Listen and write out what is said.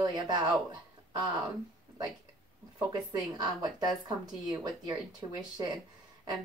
Really about like focusing on what does come to you with your intuition and